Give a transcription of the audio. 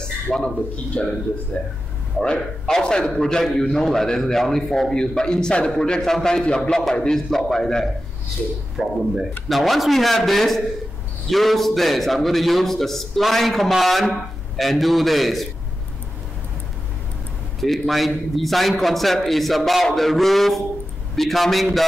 One of the key challenges there. Alright, outside the project, you know that there are only four views, but inside the project, sometimes you are blocked by this, blocked by that. So, problem there. Now, once we have this, use this. I'm going to use the spline command and do this. Okay, my design concept is about the roof becoming the